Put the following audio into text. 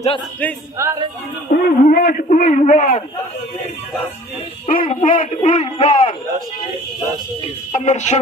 Justice. We want, we want. We want, we want. আমার।